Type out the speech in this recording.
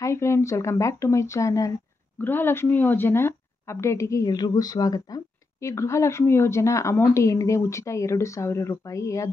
Hi friends, welcome back to my channel. Gruhalakshmi Yojana ಅಪ್ಡೇಟಿಗೆ ಎಲ್ರಿಗೂ ಸ್ವಾಗತ. ಈ ಗೃಹಲಕ್ಷ್ಮಿ ಯೋಜನಾ ಅಮೌಂಟ್ ಏನಿದೆ, ಉಚಿತ 2000 ರೂಪಾಯಿ. ಅದು.